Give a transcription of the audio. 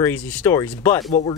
Crazy stories. But what we're